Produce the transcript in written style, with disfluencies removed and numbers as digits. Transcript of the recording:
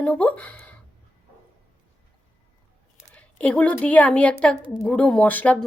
নেবো। এগুলো দিয়ে আমি একটা গুঁড়ো মশলা।